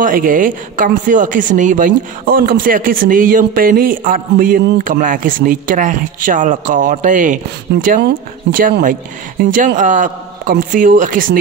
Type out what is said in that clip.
អីគេកំសៀវអគ្គិសនីវិញអូនកំសៀវអគ្គិសនីយើងពេលនេះអត់មានកម្លាំងអគ្គិសនីច្រាស់ចលករទេអញ្ចឹងមិនអញ្ចឹងកំសៀវអគ្គិសនី។